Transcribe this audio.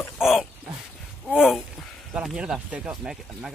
Oh. Oh. Todas las mierdas, me ha.